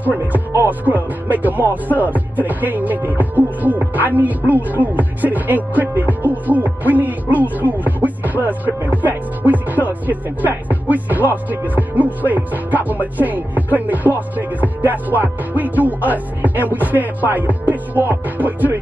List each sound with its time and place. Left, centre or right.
0.0 s speech: right